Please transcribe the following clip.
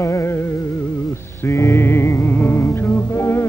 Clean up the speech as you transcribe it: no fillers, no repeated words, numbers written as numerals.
I'll sing to her.